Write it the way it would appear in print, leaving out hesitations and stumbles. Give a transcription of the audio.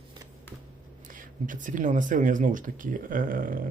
Для цивільного населення, знову ж таки,